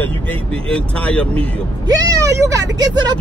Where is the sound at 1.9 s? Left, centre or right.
Centre.